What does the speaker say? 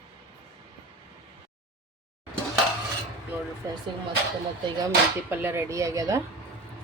ನೋಡಿರಿ ಫ್ರೆಂಡ್ಸ್, ಈಗ ಮಸ್ತ್ ಮತ್ತು ಈಗ ಮೆಂತಿ ಪಲ್ಯ ರೆಡಿ ಆಗ್ಯದ.